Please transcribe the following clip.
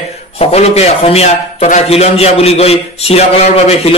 সকলোকে অসমীয়া তথা খিলঞ্জীয়া বুলি কৈ চিৰকালৰ বাবে।